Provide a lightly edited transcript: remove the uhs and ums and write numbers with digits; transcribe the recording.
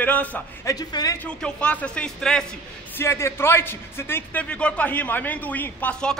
Esperança. É diferente o que eu faço, é sem estresse. Se é Detroit, você tem que ter vigor com a rima. Amendoim, paçoca.